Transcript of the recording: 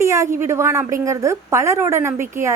ஆகி விடுவான் அப்படிங்கிறது பலரோட நம்பிக்கையா.